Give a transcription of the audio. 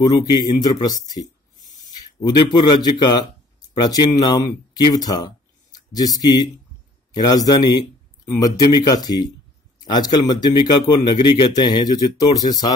कुरु की इंद्रप्रस्थ थी। उदयपुर राज्य का प्राचीन नाम कीव था, जिसकी राजधानी मध्यमिका थी। आजकल मध्यमिका को नगरी कहते हैं, जो चित्तौड़ से 7